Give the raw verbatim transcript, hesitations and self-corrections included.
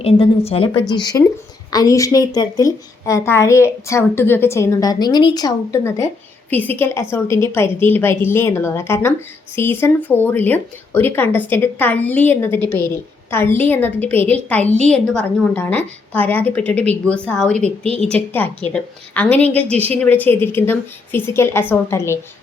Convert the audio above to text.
എന്തെന്ന് വെച്ചാൽ, ഇപ്പോൾ ജിഷിൻ അനീഷിനെ ഇത്തരത്തിൽ താഴെ ചവിട്ടുകയൊക്കെ ചെയ്യുന്നുണ്ടായിരുന്നു. ഇങ്ങനെ ഈ ചവിട്ടുന്നത് ഫിസിക്കൽ അസോൾട്ടിന്റെ പരിധിയിൽ വരില്ലേ എന്നുള്ളതാണ്. കാരണം സീസൺ ഫോറിൽ ഒരു കണ്ടസ്റ്റൻറ്റ് തള്ളി എന്നതിന്റെ പേരിൽ തള്ളി എന്നതിന്റെ പേരിൽ തല്ലി എന്ന് പറഞ്ഞുകൊണ്ടാണ് പരാതിപ്പെട്ടിട്ട് ബിഗ് ബോസ് ആ ഒരു വ്യക്തിയെ ഇജക്റ്റ് ആക്കിയത്. അങ്ങനെയെങ്കിൽ ജിഷിൻ ഇവിടെ ചെയ്തിരിക്കുന്നതും ഫിസിക്കൽ അസോൾട്ട് അല്ലേ?